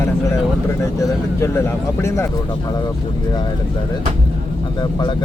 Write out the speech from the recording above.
எங்களை ஒன்றிணைச்சதுன்னு சொல்லலாம். அப்படின்னு தான் அதோட பழகக்கூடியதாக இருந்தார். அந்த பழக்க.